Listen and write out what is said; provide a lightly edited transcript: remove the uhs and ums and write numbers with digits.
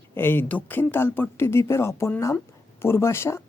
এই দক্ষিণ তালপট্টি দ্বীপের অপর নাম পূর্বাশা।